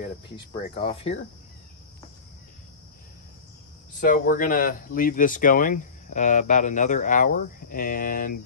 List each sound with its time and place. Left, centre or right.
0.5 s speech: centre
4.0 s speech: left